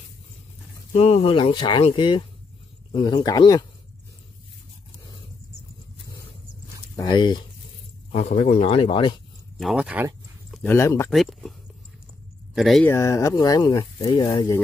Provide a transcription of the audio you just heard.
Nó hơi lặn sạn kia, mọi người thông cảm nha. Đây, thôi còn mấy con nhỏ này bỏ đi, nhỏ quá thả đi, để lớn mình bắt tiếp. Rồi để ốp cái mọi người, để về.